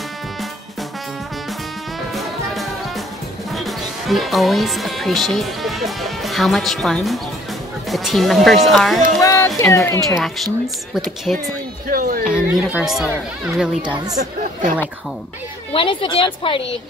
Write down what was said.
We always appreciate how much fun the team members are and their interactions with the kids, and Universal really does feel like home. When is the dance party?